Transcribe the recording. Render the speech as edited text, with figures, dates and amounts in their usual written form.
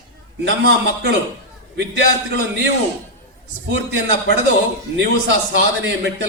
ನಮ್ಮ ಮಕ್ಕಳು, ವಿದ್ಯಾರ್ಥಿಗಳು, ನೀವು ಸ್ಫೂರ್ತಿಯನ್ನ ಪಡೆದು ನೀವು ಸಹ ಸಾಧನೆಯ ಮೆಟ್ಟಲು.